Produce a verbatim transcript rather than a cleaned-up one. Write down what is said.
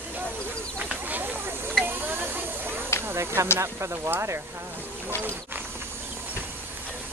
Oh, they're coming up for the water, huh?